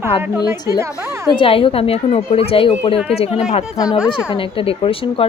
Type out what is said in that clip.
ভাব নিয়েছিল। তো যাই হোক, আমি এখন ওপরে যাই। ওপরে ওকে যেখানে ভাত খাওয়ানো হবে সেখানে একটা ডেকোরেশন করা।